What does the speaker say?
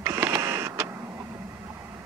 (no speech)